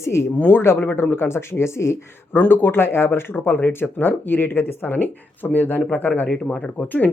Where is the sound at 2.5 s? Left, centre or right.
Left.